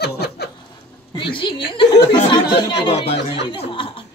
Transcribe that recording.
Regine? Regine. Pababa na yung Regine.